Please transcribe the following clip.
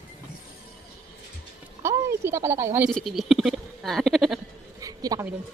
Ay, kita pala tayo. Ano yung CCTV? Ah. Kita kami dun.